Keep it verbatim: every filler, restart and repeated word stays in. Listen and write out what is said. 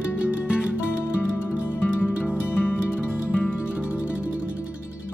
(no speech)